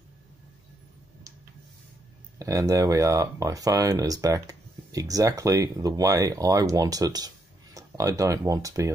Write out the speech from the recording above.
And there we are, my phone is back exactly the way I want it. I don't want to be